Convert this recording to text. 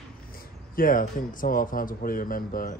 Yeah, I think some of our fans will probably remember.